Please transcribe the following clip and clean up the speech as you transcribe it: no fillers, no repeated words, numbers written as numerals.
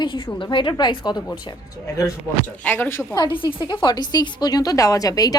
বেশি সুন্দর। ভাই, এটার প্রাইস কত পড়ছে? 1150। 1136 থেকে 46 পর্যন্ত দেওয়া যাবে। এইটা।